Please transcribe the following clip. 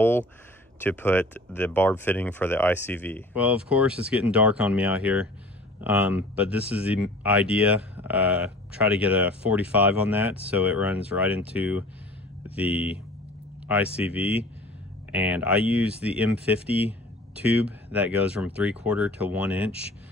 Hole to put the barb fitting for the ICV. Well, of course, it's getting dark on me out here, but this is the idea. Try to get a 45 on that so it runs right into the ICV. And I use the M50 tube that goes from 3/4 to 1 inch.